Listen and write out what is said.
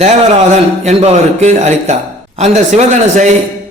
தேவராதன் என்பவருக்கு அளித்தார். அந்த சிவதனுசை